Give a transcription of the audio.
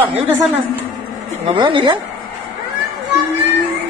Ya udah sana. Nggak berani kan?